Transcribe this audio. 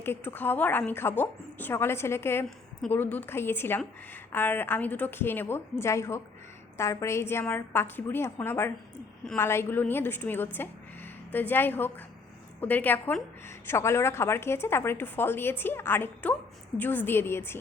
একটু খাওয়াবো আর আমি খাবো। সকালে ছেলেকে গরুর দুধ খাইয়েছিলাম, আর আমি দুটো খেয়ে নেব। যাই হোক, তারপরে এই যে আমার পাখি বুড়ি এখন আবার মালাইগুলো নিয়ে দুষ্টুমি করছে। তো যাই হোক, ওদেরকে এখন সকালে ওরা খাবার খেয়েছে, তারপরে একটু ফল দিয়েছি আর একটু জুস দিয়ে দিয়েছি।